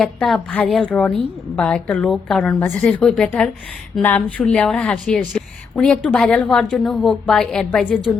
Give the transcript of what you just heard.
একটা ভাইরাল রনি বা একটা লোক কারণ বাজারের ওই বেটার নাম শুনলে আমার হাসি আসে। উনি একটু ভাইরাল হওয়ার জন্য হোক বা অ্যাডভাইজের জন্য।